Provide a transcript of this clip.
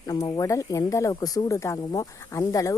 நம்ம உடல் எந்த அளவுக்கு சூடு தாங்குமோ அந்த அளவுக்கு.